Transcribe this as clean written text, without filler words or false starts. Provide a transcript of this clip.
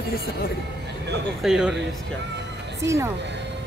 Sorry. Ako curious siya. Sino?